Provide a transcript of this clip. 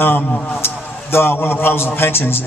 One of the problems with pensions.